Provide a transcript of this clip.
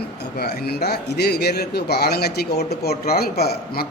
இப்போ என்னென்னா இது இவர்களுக்கு இப்போ ஆளுங்கட்சிக்கு ஓட்டு போட்டால் இப்போ.